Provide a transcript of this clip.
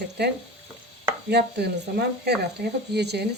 Gerçekten yaptığınız zaman her hafta yapıp yiyeceğiniz.